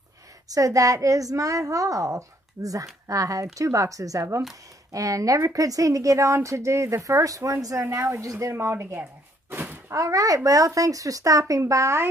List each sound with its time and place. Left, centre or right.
0.5 s a child's voice: right
7.8 s speech: right
8.5 s speech: right
9.5 s a sound: right
9.9 s a child's voice: right